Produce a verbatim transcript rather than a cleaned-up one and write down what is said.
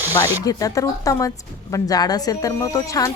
बारीक घेतला तर उत्तमच, पण जाड असेल तर मग तो छान.